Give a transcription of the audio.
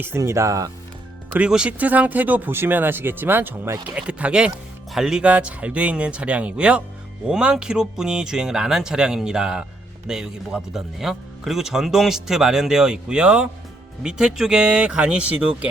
있습니다. 그리고 시트 상태도 보시면 아시겠지만 정말 깨끗하게 관리가 잘 되어 있는 차량이고요. 5만 킬로뿐이 주행을 안 한 차량입니다. 네, 여기 뭐가 묻었네요. 그리고 전동 시트 마련되어 있고요. 밑에 쪽에 가니쉬도